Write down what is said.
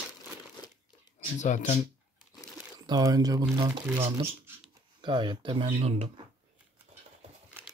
Zaten daha önce bundan kullandım. Gayet de memnundum.